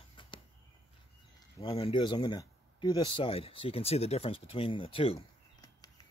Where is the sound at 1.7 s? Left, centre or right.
Centre.